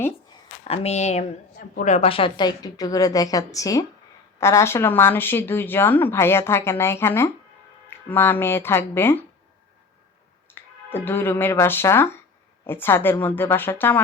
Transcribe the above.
আমি পুরো বাসাটা একটু একটু করে দেখাচ্ছি। তারা আসলে মানুষই দুইজন, ভাইয়া থাকে না এখানে, মা মেয়ে থাকবে। তো দুই রুমের বাসা, এই ছাদের মধ্যে বাসাটা আমার।